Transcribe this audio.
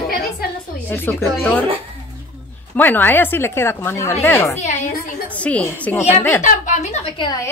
¿Qué dice la suya? El suscriptor. Bueno, a ella sí le queda como anillo al dedo. Sí, a ella sí. Sí, sin ofender. Y a mí no me queda.